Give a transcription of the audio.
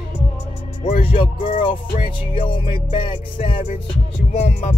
Where's your girlfriend? She owe me back, savage. She want my